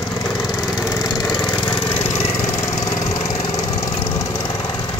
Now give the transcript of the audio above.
(no speech)